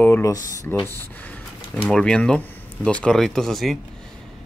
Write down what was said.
Los envolviendo, dos carritos así.